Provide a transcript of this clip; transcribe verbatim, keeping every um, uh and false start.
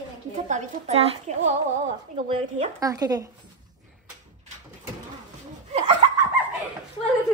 미쳤다, 미쳤다. 자. 어떡해. 우와, 우와, 우와. 이거 뭐 여기 돼요? 어, 돼, 돼. 뭐야, 왜.